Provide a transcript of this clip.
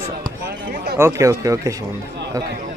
Okay okay okay Shivanna, okay.